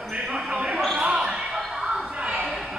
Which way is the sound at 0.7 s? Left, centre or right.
Centre.